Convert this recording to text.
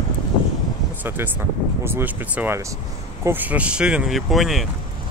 Соответственно, узлы шприцевались. Ковш расширен в Японии.